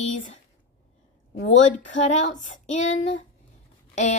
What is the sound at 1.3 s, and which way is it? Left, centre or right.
Speech, left.